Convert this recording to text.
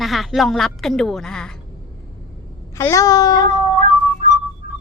นะคะ ลองรับกันดูนะคะ ฮัลโหล